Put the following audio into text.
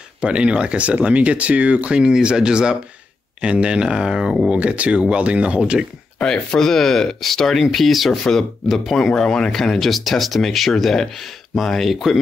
But anyway, like I said, let me get to cleaning these edges up, and then we'll get to welding the whole jig. All right, for the starting piece, or for the point where I want to kind of just test to make sure that my